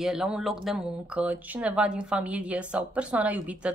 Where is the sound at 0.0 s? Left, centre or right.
Centre.